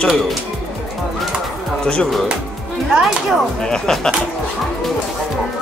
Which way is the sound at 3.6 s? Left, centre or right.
Centre.